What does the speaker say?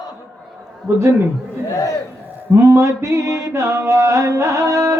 বুঝছেন নি? মদিনাওয়ালা।